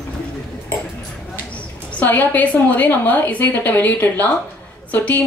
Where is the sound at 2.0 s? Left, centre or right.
Left.